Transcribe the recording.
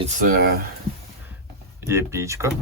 Це є пічка.